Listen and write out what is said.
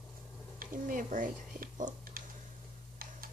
Give me a break, people.